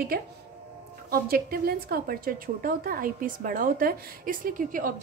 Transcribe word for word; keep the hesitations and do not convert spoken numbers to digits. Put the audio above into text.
ठीक है। Objective lens का अपर्चर छोटा होता है, आई पीस बड़ा होता है, इसलिए क्योंकि।